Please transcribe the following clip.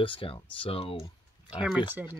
Discount. So Cameron said.